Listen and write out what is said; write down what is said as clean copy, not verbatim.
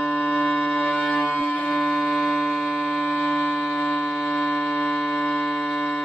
(no speech)